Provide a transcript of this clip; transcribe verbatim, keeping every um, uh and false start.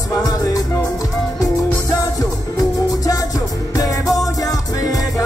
Majarero. Muchacho, muchacho, te voy a pegar.